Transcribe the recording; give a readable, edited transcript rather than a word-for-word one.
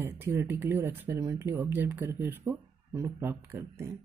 Theoretically और experimentally observe करके उसको हम लोग प्राप्त करते हैं।